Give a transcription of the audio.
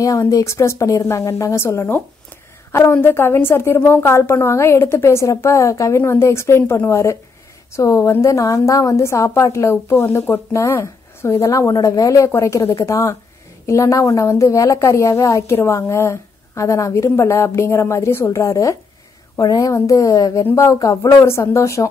வந்து எக்ஸ்பிரஸ் பண்ணியிருந்தாங்கன்னு தாங்க சொல்லணும். அப்புறம் வந்து கவின் சார் திரும்பவும் கால் பண்ணுவாங்க. எடுத்து பேசுகிறப்ப கவின் வந்து எக்ஸ்பிளைன் பண்ணுவார். ஸோ வந்து நான் தான் வந்து சாப்பாட்டில் உப்பு வந்து கொட்டினேன், ஸோ இதெல்லாம் உன்னோட வேலையை குறைக்கிறதுக்கு தான், இல்லைன்னா உன்னை வந்து வேலைக்காரியாகவே ஆக்கிருவாங்க, அதை நான் விரும்பலை அப்படிங்கிற மாதிரி சொல்கிறாரு. உடனே வந்து வெண்பாவுக்கு அவ்வளோ ஒரு சந்தோஷம்.